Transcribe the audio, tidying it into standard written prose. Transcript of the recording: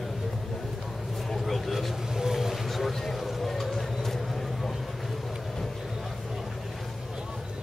Four-wheel disc, oil.